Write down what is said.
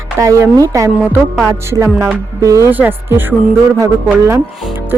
তাই আমি টাইম মতো পারছিলাম না। বেশ আজকে সুন্দরভাবে করলাম। তো।